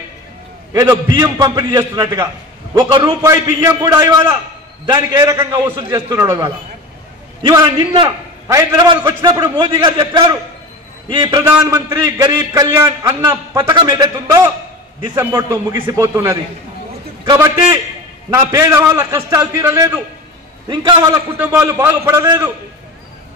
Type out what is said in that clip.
ఏదో బియ్యం పంపిణీ చేస్తున్నట్టుగా ఒక రూపాయి బియ్యం కూడా ఇవాళ దానికి ఏ రకంగా వసూలు చేస్తున్నాడు. ఇవాళ నిన్న హైదరాబాద్కు వచ్చినప్పుడు మోదీ గారు చెప్పారు, ఈ ప్రధాన మంత్రి గరీబ్ కళ్యాణ్ అన్న పథకం ఏదైతుందో డిసెంబర్తో ముగిసిపోతున్నది. కాబట్టి నా పేదవాళ్ళ కష్టాలు తీరలేదు, ఇంకా వాళ్ళ కుటుంబాలు బాగుపడలేదు.